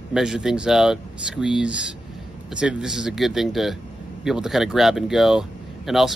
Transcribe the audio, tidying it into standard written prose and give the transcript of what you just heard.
Measure things out, squeeze. I'd say that this is a good thing to be able to kind of grab and go. And also